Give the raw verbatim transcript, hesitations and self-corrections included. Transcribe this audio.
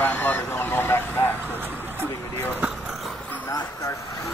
Ryan Plugger is the one going back to back, so it shouldn't be too big of a deal. Do not start.